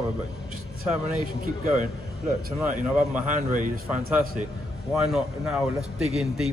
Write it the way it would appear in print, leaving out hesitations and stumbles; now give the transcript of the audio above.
But just determination, keep going. Look, tonight, you know, I've had my hand raised, it's fantastic. Why not now? Let's dig in deep.